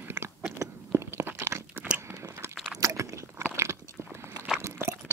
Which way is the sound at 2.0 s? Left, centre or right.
Right.